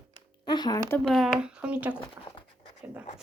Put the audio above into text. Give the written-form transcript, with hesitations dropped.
Aha, to była chomicza kupa. Chyba.